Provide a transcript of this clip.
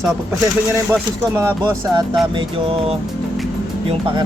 So pagpasensya nyo na yung boses ko mga boss at medyo yung pakiramdam.